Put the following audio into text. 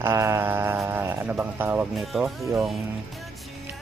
Ano bang tawag nito? Yung